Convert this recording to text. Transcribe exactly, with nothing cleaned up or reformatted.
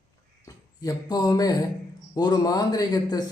எப்போவுமே ஒரு மாந்திரீகத்தை.